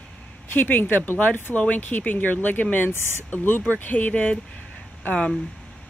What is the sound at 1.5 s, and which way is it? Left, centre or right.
Speech, left.